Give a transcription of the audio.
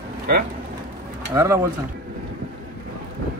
¿Eh? Agarra la bolsa.